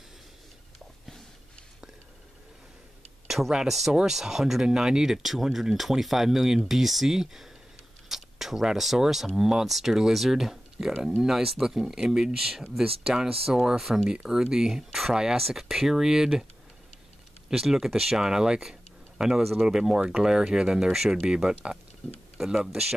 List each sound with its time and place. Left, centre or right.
3.3 s a sound: centre
3.6 s speech: centre
12.4 s speech: centre
14.2 s speech: centre
17.5 s speech: centre
20.0 s speech: right; by 22.9 s centre